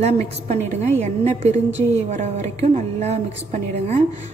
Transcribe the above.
நல்லா மிக்ஸ் பண்ணிவிடுங்க. எண்ணெய் பிரிஞ்சு வர வரைக்கும் நல்லா மிக்ஸ் பண்ணிவிடுங்க.